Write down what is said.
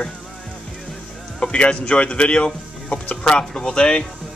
Hope you guys enjoyed the video. Hope it's a profitable day.